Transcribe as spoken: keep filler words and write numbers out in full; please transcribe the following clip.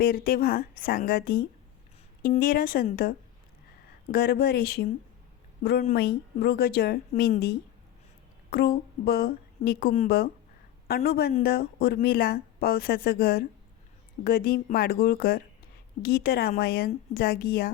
पेरतेव्हा सांगाती, इंदिरा संत, गर्भरेशीम, मृण्मयी, मृगजळ, मेंदी, कृ. ब. निकुंभ, अनुबंध, उर्मिला, पावसाचं घर, ग. दि. माडगूळकर, गीतरामायण, जागिया.